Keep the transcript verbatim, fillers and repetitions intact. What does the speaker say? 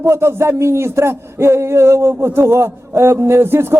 Работал замминистра э, э, того, э, сельского.